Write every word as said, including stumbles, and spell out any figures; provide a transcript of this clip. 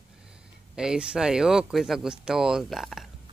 É isso aí, ô coisa gostosa.